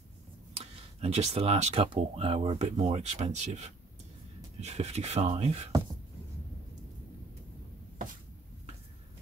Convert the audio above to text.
And just the last couple were a bit more expensive. There's 55.